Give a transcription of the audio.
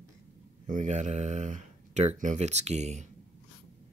And we got a Dirk Nowitzki.